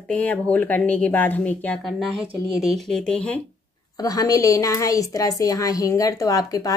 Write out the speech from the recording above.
हैं। अब होल करने के बाद हमें क्या करना है, चलिए देख लेते हैं। अब हमें लेना है इस तरह से यहाँ हैंगर, तो आपके पास।